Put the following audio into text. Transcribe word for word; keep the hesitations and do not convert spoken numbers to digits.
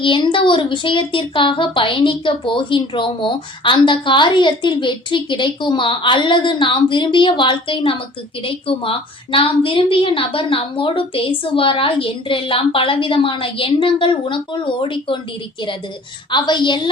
எந்த ஒரு விஷயத்திற்காக பயணிக்க போகின்றோமோ அந்த காரியத்தில் வெற்றி கிடைக்குமா, அல்லது நாம் விரும்பிய வாழ்க்கை நமக்கு கிடைக்குமா, நாம் விரும்பிய நபர் நம்மோடு பேசுவாரா என்றெல்லாம் பலவிதமான எண்ணங்கள் உனக்குள் ஓடிக்கொண்டிருக்கிறது. அவை.